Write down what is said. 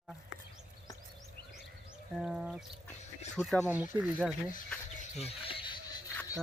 છૂટામાં મૂકી દીધા છે.